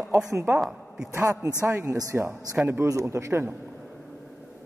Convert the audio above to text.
Offenbar. Die Taten zeigen es ja. Es ist keine böse Unterstellung.